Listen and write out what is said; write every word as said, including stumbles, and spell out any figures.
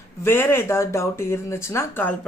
வேறு ஏதாவது டவுட் இருந்துச்சுன்னா கால்.